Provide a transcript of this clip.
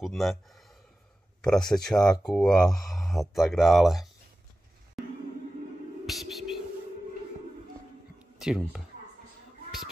Dne prasečáku a tak dále. Pis, pis, pis. Ti lumpe.